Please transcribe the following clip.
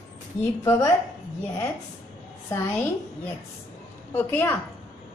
E power x sin x. ஓகேயா?